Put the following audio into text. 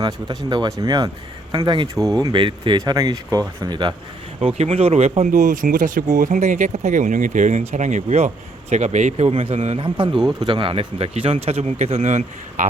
하시고 타신다고 하시면 상당히 좋은 메리트의 차량이실 것 같습니다. 기본적으로 외판도 중고차치고 상당히 깨끗하게 운영이 되어 있는 차량이고요. 제가 매입해 보면서는 한 판도 도장을 안 했습니다. 기존 차주분께서는